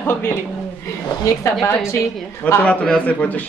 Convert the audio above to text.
Robili. Nech sa páči. O to ma to viacej poteší.